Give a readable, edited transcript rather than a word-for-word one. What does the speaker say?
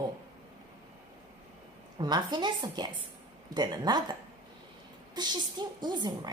Muffiness of guests, then another. But she still isn't right.